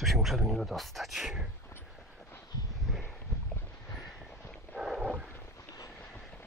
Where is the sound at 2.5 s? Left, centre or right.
Left.